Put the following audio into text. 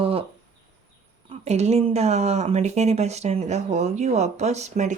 ಇಲ್ಲಿಂದ ಮಡಿಕೇರಿ ಬಸ್ ಸ್ಟ್ಯಾಂಡಿಂದ ಹೋಗಿ ವಾಪಸ್.